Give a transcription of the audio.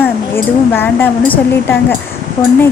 எதுவும் வேண்டாம்னு சொல்லிட்டாங்க. பொண்ணை.